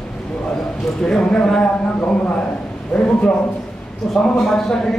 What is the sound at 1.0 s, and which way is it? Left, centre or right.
Speech, centre.